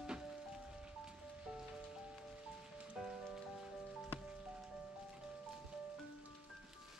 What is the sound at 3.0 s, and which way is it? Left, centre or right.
Rain on surface, centre.